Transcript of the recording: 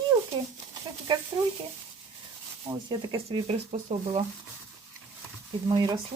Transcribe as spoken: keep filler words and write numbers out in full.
Тарілки, каструльки. Ось я таке собі приспособила під мої рослини.